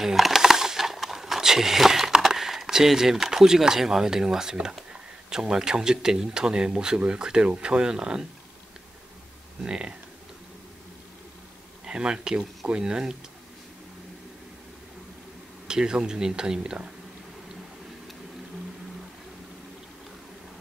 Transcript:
제 포즈가 제일 마음에 드는 것 같습니다. 정말 경직된 인턴의 모습을 그대로 표현한, 네, 해맑게 웃고 있는 길성준 인턴입니다.